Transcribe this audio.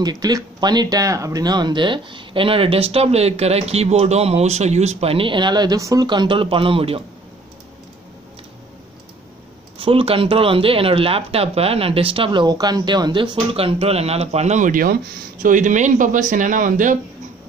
இங்கே கிளிக் பண்ணிட்டேன் அப்படின்னா வந்து என்னோடய டெஸ்க்டாப்பில் இருக்கிற கீபோர்டும் மவுஸும் யூஸ் பண்ணி என்னால் இது ஃபுல் கண்ட்ரோல் பண்ண முடியும். ஃபுல் கண்ட்ரோல் வந்து என்னோடய லேப்டாப்பை நான் டெஸ்க்டாப்பில் உட்காந்துட்டே வந்து ஃபுல் கண்ட்ரோல் என்னால் பண்ண முடியும். ஸோ இது மெயின் பர்பஸ் என்னென்னா வந்து